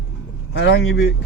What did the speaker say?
Herhangi bir